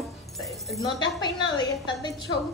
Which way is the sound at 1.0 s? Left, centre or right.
Centre.